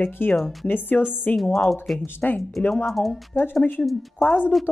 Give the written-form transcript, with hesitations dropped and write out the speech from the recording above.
Aqui, ó, nesse ossinho alto que a gente tem, ele é um marrom praticamente quase do tom.